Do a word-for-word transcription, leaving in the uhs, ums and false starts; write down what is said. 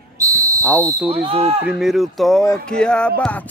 Autorizou o primeiro toque, a batida.